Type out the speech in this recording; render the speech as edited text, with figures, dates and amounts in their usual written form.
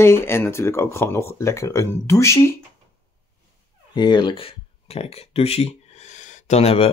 En natuurlijk ook gewoon nog lekker een douche. Heerlijk. Kijk, douche. Dan hebben we